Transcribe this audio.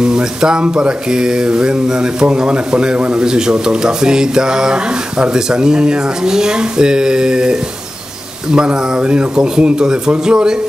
Stand para que vendan, expongan, van a exponer, bueno, qué sé yo, torta frita, artesanías. Van a venir unos conjuntos de folclore.